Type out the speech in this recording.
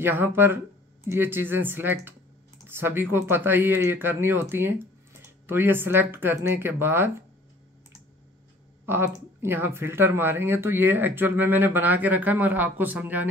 यहाँ पर ये चीज़ें सिलेक्ट सभी को पता ही है, ये करनी होती हैं। तो ये सिलेक्ट करने के बाद आप यहाँ फिल्टर मारेंगे तो ये एक्चुअल में मैंने बना के रखा है, मगर आपको समझाने।